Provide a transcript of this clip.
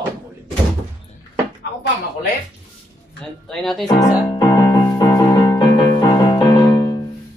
Ako pa makulit. Yan, try natin sa isa.